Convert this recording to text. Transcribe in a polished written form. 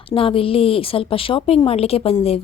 ನಾವಿಲ್ಲಿ ಸ್ವಲ್ಪ ಶಾಪಿಂಗ್ ಮಾಡಲಿಕ್ಕೆ ಬಂದಿದ್ದೇವೆ.